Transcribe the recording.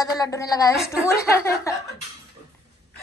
तो लड्डू ने लगाया स्टूल।